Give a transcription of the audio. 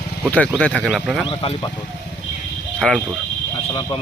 কোথায় কোথায় থাকেন আপনারা? আমরা কালীপাথর। সালানপুর। হ্যাঁ, সালামপুর।